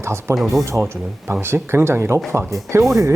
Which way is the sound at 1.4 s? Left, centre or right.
Right.